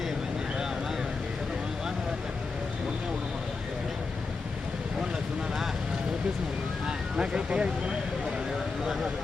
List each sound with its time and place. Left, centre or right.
6.8 s vehicle: centre